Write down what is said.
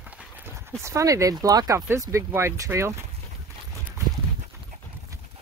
It's funny they'd block off this big wide trail.